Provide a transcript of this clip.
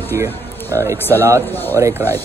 है, एक सलाद और एक रायता।